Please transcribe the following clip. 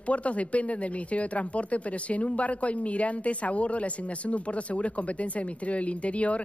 Puertos dependen del Ministerio de Transporte, pero si en un barco hay migrantes a bordo, la asignación de un puerto seguro es competencia del Ministerio del Interior.